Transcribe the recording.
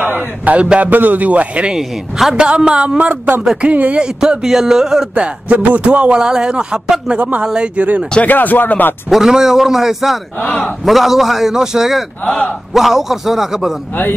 Albaabadoodii waa xidhan yihiin. Hadda amaa mar dambe Kenya iyo Itoobiya loo ordaa. Jabuuti waa walaalaheenoo xabad nagama hadlay jirin. Sheekadaas waa dhammaatay. Warnimayna war ma haysaane, madaxdu waxa ay noo sheegeen waxa u qarsoonaa ka badan.